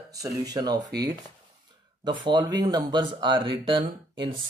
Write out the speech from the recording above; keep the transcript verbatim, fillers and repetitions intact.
Solution of it. The following numbers are written in.